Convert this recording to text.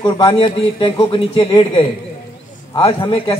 कुर्बानियां दी, टैंकों के नीचे लेट गए। आज हमें कैसे